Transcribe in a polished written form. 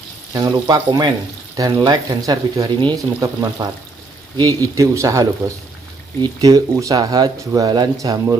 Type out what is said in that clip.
Jangan lupa komen dan like dan share video hari ini, semoga bermanfaat. Ini ide usaha loh bos, ide usaha jualan jamur.